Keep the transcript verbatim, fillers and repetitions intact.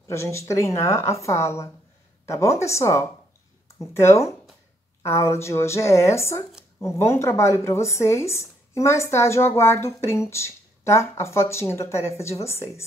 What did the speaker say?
Pra gente treinar a fala, tá bom, pessoal? Então, a aula de hoje é essa. Um bom trabalho pra vocês e mais tarde eu aguardo o print, tá? A fotinha da tarefa de vocês.